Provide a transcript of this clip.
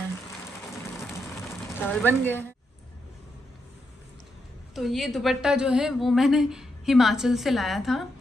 चावल बन गए हैं। तो ये दुपट्टा जो है वो मैंने हिमाचल से लाया था।